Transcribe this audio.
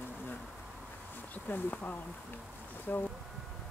It can be found. So.